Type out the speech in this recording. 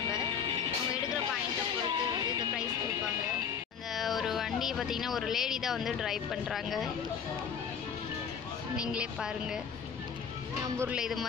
அவங்க எடுக்கிற பாயிண்ட்டை பொறுத்து வந்து இந்த ப்ரைஸ் கொடுப்பாங்க. அந்த ஒரு வண்டியை பார்த்தீங்கன்னா ஒரு லேடி தான் வந்து ட்ரைவ் பண்ணுறாங்க. நீங்களே பாருங்கள், நம்ம ஊரில் இது மாதிரி.